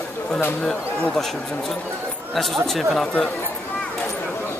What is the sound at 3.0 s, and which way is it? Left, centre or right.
Speech, centre.